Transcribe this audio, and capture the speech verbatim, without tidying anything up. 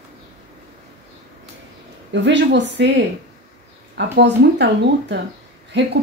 Eu vejo você, após muita luta, recuperando.